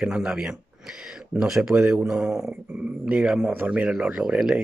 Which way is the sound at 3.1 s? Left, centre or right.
Centre.